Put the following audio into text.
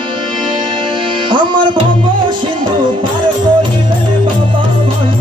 আমার ভব সিন্ধু পার করিবেন বাবা।